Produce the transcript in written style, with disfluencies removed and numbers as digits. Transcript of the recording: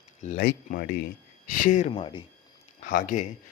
Like ಮಾಡಿ, share ಮಾಡಿ. ಹಾಗೆ.